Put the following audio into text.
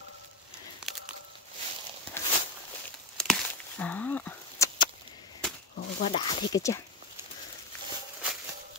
Đó. Ôi, quá đã thì cái chứ.